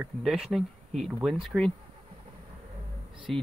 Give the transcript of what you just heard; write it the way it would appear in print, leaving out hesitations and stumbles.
Air conditioning, heated windscreen, CD.